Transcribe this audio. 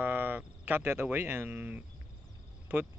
cut that away and put